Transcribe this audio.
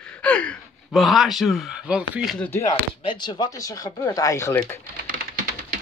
Mijn haartjes, wat vliegen de deur uit. Mensen, wat is er gebeurd eigenlijk?